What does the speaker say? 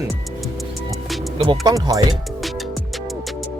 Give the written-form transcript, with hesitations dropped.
ระบบกล้องถอย